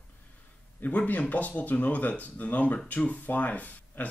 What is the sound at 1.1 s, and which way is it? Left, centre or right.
Speech, left.